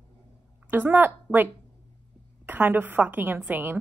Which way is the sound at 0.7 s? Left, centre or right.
Right.